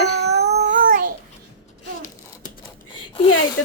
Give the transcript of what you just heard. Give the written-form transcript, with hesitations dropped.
ഈ ഐറ്റം.